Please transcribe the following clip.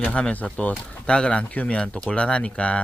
하면서 또 닭을 안 키우면 또 곤란하니까.